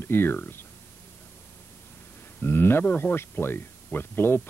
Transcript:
Ears. Never horseplay with blow.